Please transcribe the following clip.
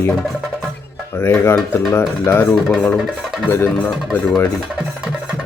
പഴയ കാലത്തുള്ള എല്ലാ രൂപങ്ങളും വരുന്ന പരിപാടി.